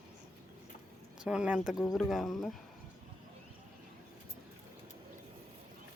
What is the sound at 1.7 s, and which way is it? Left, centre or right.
Speech, centre.